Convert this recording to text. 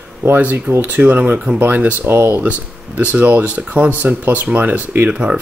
Y is equal to, and I'm going to combine this all, this is all just a constant, plus or minus e to the power